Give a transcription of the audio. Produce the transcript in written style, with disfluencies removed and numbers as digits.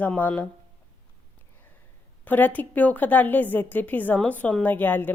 Zamanı. Pratik bir o kadar lezzetli pizzamın sonuna geldim.